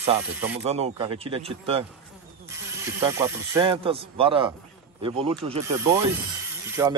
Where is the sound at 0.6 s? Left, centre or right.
Centre.